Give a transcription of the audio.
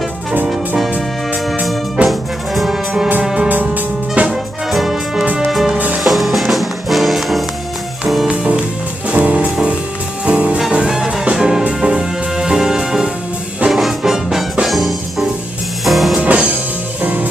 (no speech)